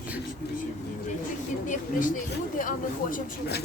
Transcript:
Від них прийшли люди, а ми хочемо, щоб.